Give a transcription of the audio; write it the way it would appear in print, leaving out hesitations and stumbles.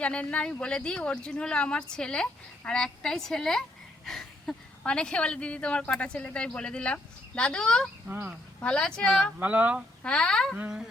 জানেন না, আমি বলে দিই, অর্জুন হলো আমার ছেলে, আর একটাই ছেলে। অনেকে বলে দিদি তোমার কটা ছেলে, তাই বলে দিলাম। দাদু ভালো আছো? ভালো। হ্যাঁ।